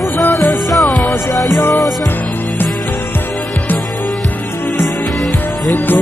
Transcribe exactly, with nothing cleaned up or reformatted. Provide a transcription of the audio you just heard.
Del sosia iosa. E.